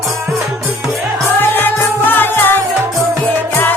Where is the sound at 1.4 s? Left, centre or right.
Left.